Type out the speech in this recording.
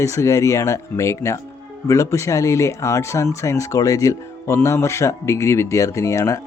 വയസ്സുകാരിയാണ് മേഘ്ന. വിളപ്പിൽശാലയിലെ arts and science കോളേജിൽ ഒന്നാം വർഷ degree വിദ്യാർത്ഥിനിയാണ്.